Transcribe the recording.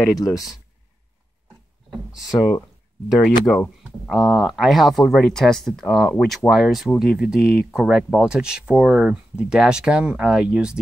It loose. So there you go. I have already tested which wires will give you the correct voltage for the dashcam. I used